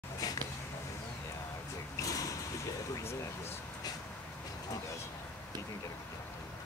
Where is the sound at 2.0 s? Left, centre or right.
Left.